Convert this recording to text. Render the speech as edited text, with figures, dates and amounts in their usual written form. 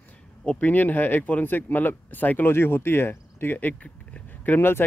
Opinion है, एक forensic मतलब साइकोलॉजी होती है, ठीक है, एक क्रिमिनल।